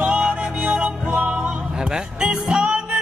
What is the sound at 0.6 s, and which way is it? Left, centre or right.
Music, right.